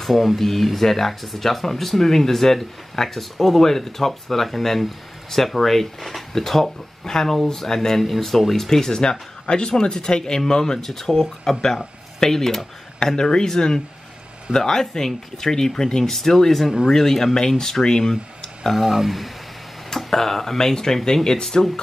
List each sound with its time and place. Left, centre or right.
0.0 s speech: centre
8.0 s speech: centre
8.6 s speech: centre
13.0 s speech: left
18.9 s speech: centre
20.0 s speech: centre